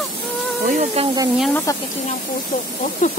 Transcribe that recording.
Uy, huwag kang ganyan. Masakit yun ang puso ko.